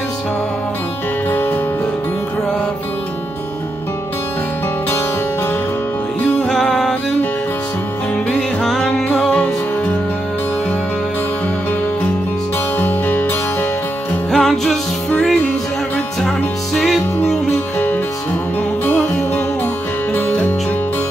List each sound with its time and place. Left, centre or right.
6.5 s music: centre
8.3 s music: centre
9.3 s music: centre
12.7 s music: left
14.3 s music: centre
16.2 s music: centre
20.2 s music: left